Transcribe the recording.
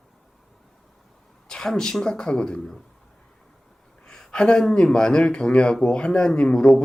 참 심각하거든요. 하나님만을 경외하고 하나님으로부터